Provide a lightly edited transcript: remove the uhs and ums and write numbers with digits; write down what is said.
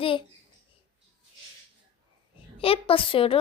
Hep basıyorum.